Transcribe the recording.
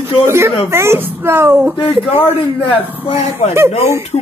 Your face, though. They're guarding that flag like no.